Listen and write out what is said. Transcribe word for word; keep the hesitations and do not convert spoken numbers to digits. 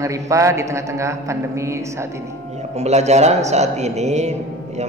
Ripa di tengah-tengah pandemi saat ini? Ya, pembelajaran saat ini yang